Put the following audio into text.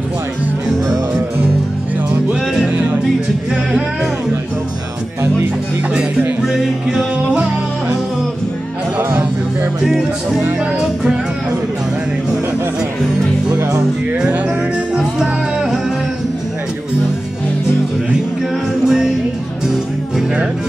Twice. So well, it can beat you down. It can break your heart. It'll steal your crown. Look out. Learning to fly, but I ain't got wings.